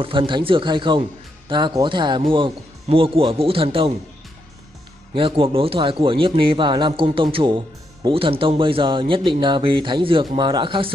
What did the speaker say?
Phần thánh dược hay không? Ta có thể mua của Vũ Thần Tông. Nghe cuộc đối thoại của Nhiếp Ni và Lam Cung Tông chủ, Vũ Thần Tông bây giờ nhất định là vì thánh dược mà đã khác.